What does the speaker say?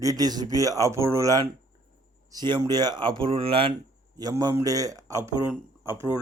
DTCP approved land, CMDA approved land, MMDA approved.